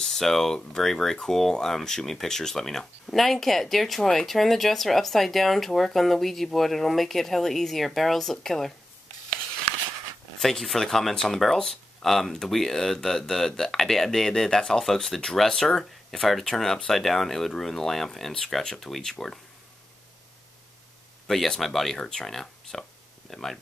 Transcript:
So very, very cool. Shoot me pictures, let me know. Nine Cat, dear Troy, turn the dresser upside down to work on the Ouija board. It'll make it hella easier. Barrels look killer. Thank you for the comments on the barrels. That's all, folks. The dresser, if I were to turn it upside down, it would ruin the lamp and scratch up the Ouija board. But yes, my body hurts right now, so it might.